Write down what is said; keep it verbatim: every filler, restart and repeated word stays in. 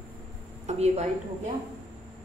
अब ये वाइट हो गया।